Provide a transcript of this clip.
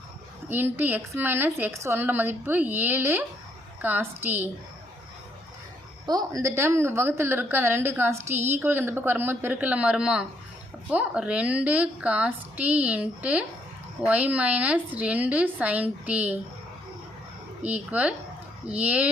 Into X minus X ஒன்னோட மதிப்பு ஏழு காஸ் டி. இப்போது இந்த டேர்ம் இங்கே வகுத்தில் இருக்க அந்த ரெண்டு cos D equal இந்த பக்கம் வரும்போது பெருக்கல்ல மாறுமா? அப்போது ரெண்டு cos t into y minus ரெண்டு sign D equal ஏழு.